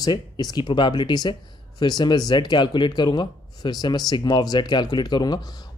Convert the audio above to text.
से, इसकी प्रोबेबिलिटी से। फिर से मैं z calculate करूंगा, फिर से मैं sigma of z calculate करूंगा।